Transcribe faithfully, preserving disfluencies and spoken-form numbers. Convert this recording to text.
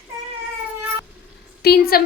तीन चमचे.